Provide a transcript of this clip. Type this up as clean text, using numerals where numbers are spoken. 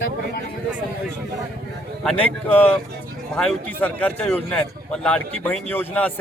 अनेक महायुती सरकारच्या योजना आहेत, पण लाडकी बहीण योजना असेल.